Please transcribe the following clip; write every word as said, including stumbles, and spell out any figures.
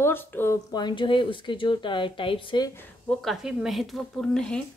Fourth point जो है उसके जो टाइप्स है वो काफ़ी महत्वपूर्ण है।